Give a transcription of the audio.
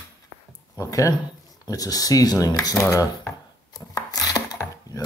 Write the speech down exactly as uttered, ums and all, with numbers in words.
Okay? It's a seasoning. It's not a, you know,